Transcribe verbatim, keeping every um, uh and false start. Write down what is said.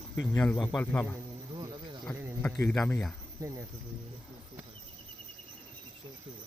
ညလဘာကွာဖလာပါအကေဒါမေယာ။ နေနေ။